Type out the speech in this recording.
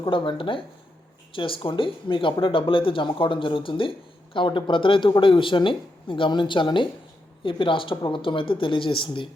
కూడా వెంటనే చేసుకోండి. మీకు అప్పుడే డబ్బులు అయితే జమ కావడం జరుగుతుంది. కాబట్టి ప్రతి రైతు కూడా ఈ విషయాన్ని గమనించాలని ఏపీ రాష్ట్ర ప్రభుత్వం అయితే తెలియజేసింది.